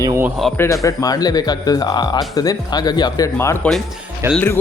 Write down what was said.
ನೀವು ಅಪ್ಡೇಟ್ ಮಾಡಲೇಬೇಕಾಗ್ತದೆ. ಹಾಗಾಗಿ ಅಪ್ಡೇಟ್ ಮಾಡ್ಕೊಳ್ಳಿ ಎಲ್ರಿಗೂ.